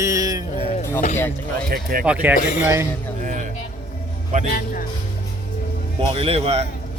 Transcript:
ออกแขกจังหน่อย แขกแขก ออกแขกจักหน่อย เออวันนี้บอกเลยว่า